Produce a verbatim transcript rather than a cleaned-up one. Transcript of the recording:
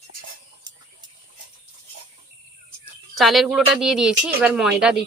চালের গুঁড়োটা দিয়ে দিয়েছি, এবার ময়দা দিচ্ছি।